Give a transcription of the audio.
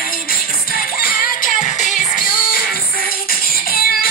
It's like I got this music in.